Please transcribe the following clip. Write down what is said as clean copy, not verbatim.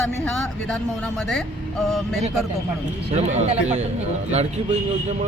आम्ही ह्या विधानभवनामध्ये मेल करतो म्हणून. मॅडम, ते लाडकी बहीण योजनेमुळे.